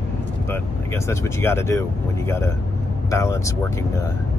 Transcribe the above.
But I guess that's what you got to do when you got to balance working.